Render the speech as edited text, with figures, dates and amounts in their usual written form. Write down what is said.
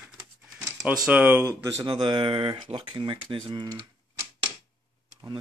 Also, there's another locking mechanism on the